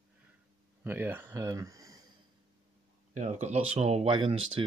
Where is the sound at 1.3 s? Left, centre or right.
Right.